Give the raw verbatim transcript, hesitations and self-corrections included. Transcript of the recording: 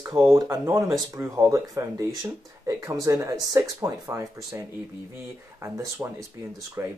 Called Anonymous Brewholic Foundation. It comes in at six point five percent A B V, and this one is being described